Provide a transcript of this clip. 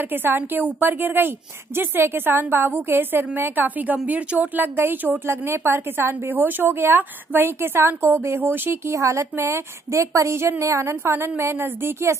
किसान के ऊपर गिर गई, जिससे किसान बाबू के सिर में काफी गंभीर चोट लग गई। चोट लगने पर किसान बेहोश हो गया। वहीं किसान को बेहोशी की हालत में देख परिजन ने आनन फानन में नजदीकी।